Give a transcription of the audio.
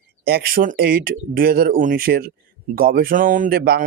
Action aid 2019-এর গবেষণা অনুযায়ী।